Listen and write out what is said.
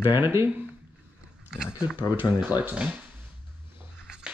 Vanity. Yeah, I could probably turn these lights on.